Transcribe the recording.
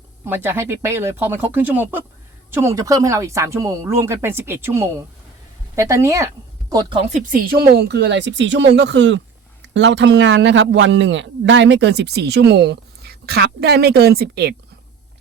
มันจะให้เป๊ะๆเลย พอมันครบครึ่งชั่วโมงปุ๊บชั่วโมงจะเพิ่มให้เราอีก 3 ชั่วโมง รวมกันเป็น 11 ชั่วโมง แต่ตอนเนี้ยกฎของ 14 ชั่วโมงคืออะไร 14 ชั่วโมงก็คือ เราทำงานนะครับ วันหนึ่งอ่ะได้ไม่เกิน 14 ชั่วโมง ขับได้ไม่เกิน 11